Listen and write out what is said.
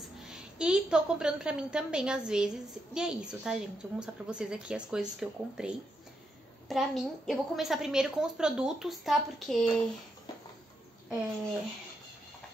E tô comprando pra mim também, às vezes. E é isso, tá, gente? Eu vou mostrar pra vocês aqui as coisas que eu comprei. Pra mim, eu vou começar primeiro com os produtos, tá? Porque...